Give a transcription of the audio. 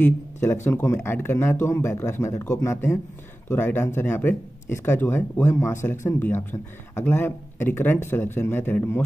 Selection को हमें add करना है तो हम बैकक्रॉस मेथड को अपनाते हैं। तो राइट आंसर यहाँ पे इसका जो है वो है mass selection, B option. अगला है recurrent selection method.